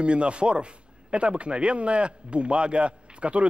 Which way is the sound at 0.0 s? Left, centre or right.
Right.